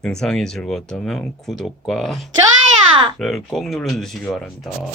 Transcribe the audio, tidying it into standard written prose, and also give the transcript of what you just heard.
영상이 즐거웠다면 구독과 좋아요! 를 꼭 눌러주시기 바랍니다.